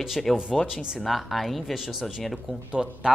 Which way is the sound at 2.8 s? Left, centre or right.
Centre.